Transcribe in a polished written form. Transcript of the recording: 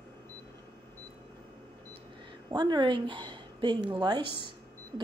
Wondering, being lace.